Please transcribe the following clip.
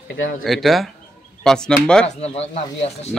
এটা 5 নাম্বার।